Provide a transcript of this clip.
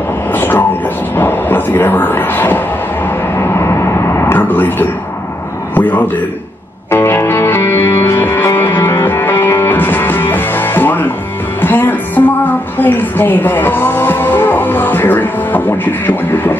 The strongest. Nothing could ever hurt us. I believed him. We all did. Morning. Pants tomorrow, please, David. Harry, I want you to join your brother.